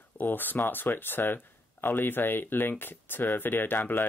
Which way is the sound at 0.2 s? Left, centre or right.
Left.